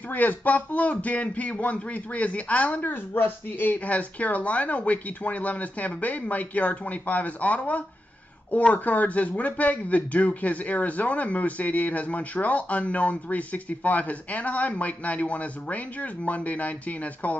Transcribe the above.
3 has Buffalo, Dan P133 has the Islanders, Rusty 8 has Carolina, Wiki 2011 has Tampa Bay, Mike Yar 25 has Ottawa, Orr Cards has Winnipeg, The Duke has Arizona, Moose 88 has Montreal, Unknown 365 has Anaheim, Mike 91 has the Rangers, Monday 19 has Colorado.